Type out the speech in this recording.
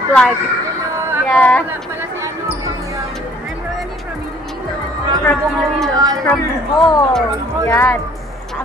Vlog. Yeah. Pala si ano, I'm Royally from Iloilo. From Iloilo. From Bohol. Yan.